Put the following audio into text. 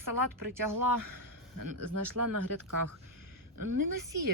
Салат притягла, знайшла на грядках. Не насіє.